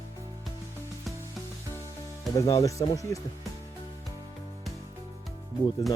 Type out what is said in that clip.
А ви знали, що це можеш їсти? Будете знати.